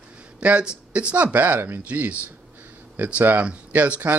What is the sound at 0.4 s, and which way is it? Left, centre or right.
Speech, centre.